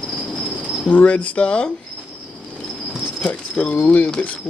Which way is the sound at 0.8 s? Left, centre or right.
Left.